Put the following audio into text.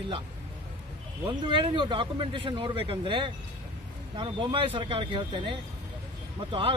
ಇಲ್ಲ. ಒಂದು ವೇಳೆ ನೀವು ಡಾಕ್ಯುಮೆಂಟೇಶನ್ ನೋಡಬೇಕಂದ್ರೆ ನಾನು ಬೊಮ್ಮಾಯಿ ಸರ್ಕಾರಕ್ಕೆ ಹೇಳ್ತೇನೆ ಮತ್ತು ಆ.